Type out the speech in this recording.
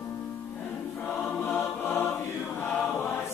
And from above you how I